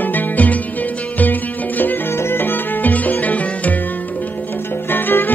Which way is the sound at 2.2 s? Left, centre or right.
Left.